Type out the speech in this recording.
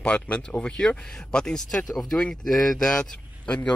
Apartment over here, but instead of doing that, I'm going